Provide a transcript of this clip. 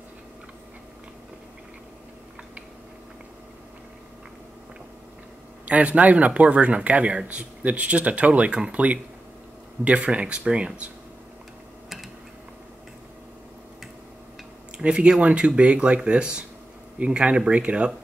And it's not even a poor version of caviar. It's just a totally complete different experience. And if you get one too big like this, you can kind of break it up.